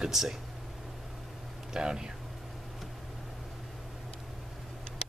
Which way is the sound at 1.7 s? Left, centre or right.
Centre.